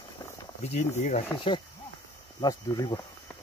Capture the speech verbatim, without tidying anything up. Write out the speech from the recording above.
বিজিন দি ৰাখিছে, মাছ ধৰিব।